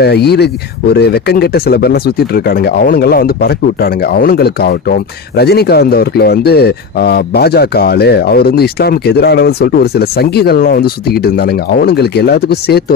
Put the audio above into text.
ஈடு ஒரு வெக்கங்கெட்ட சில பேர்லாம் சுற்றிட்டு இருக்கானுங்க, அவனுங்கெல்லாம் வந்து பரப்பி விட்டானுங்க. அவனுங்களுக்காகட்டும், ரஜினிகாந்த் அவர்களை வந்து பாஜக ஆளு, அவர் வந்து இஸ்லாமுக்கு எதிரானவன் சொல்லிட்டு ஒரு சில சங்கிகள்லாம் வந்து சுற்றிக்கிட்டு இருந்தானுங்க. அவனுங்களுக்கு எல்லாத்துக்கும் சேர்த்து.